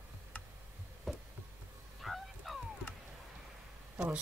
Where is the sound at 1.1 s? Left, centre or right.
Centre.